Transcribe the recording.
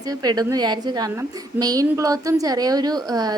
പെടുമെന്ന് വിചാരിച്ചു. കാരണം മെയിൻ ക്ലോത്തും ചെറിയൊരു.